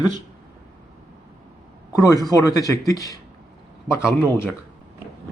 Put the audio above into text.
Cruyff'u forvete çektik. Bakalım ne olacak.